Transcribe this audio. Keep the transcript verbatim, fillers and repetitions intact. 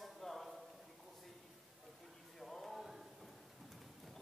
De voir des conseils un peu différents.